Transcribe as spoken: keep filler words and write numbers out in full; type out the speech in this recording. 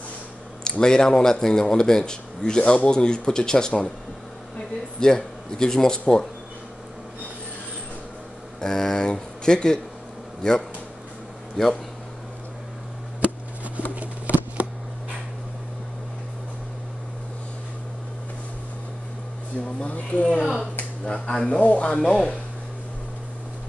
Lay down on that thing though, on the bench. Use your elbows and you put your chest on it. Like this? Yeah, it gives you more support. And kick it. Yep. Yep. You're my girl. Now, I know, I know.